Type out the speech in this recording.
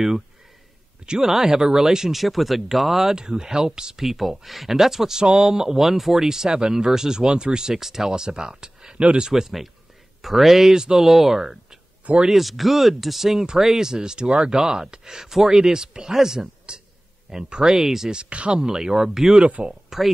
But you and I have a relationship with a God who helps people. And that's what Psalm 147, verses 1 through 6 tell us about. Notice with me. Praise the Lord, for it is good to sing praises to our God, for it is pleasant, and praise is comely or beautiful. Praise